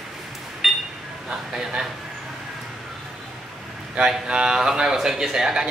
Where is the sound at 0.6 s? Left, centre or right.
Centre.